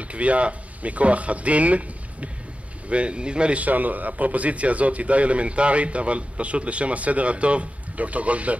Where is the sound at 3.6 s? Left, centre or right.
Right.